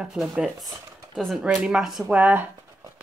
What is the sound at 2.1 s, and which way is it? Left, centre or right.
Speech, right.